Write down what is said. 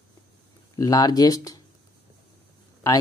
Largest.